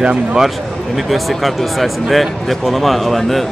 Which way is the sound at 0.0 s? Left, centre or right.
Right.